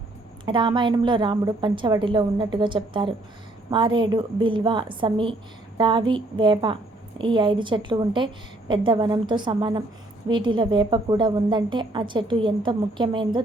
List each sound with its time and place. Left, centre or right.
0.4 s a woman's voice: centre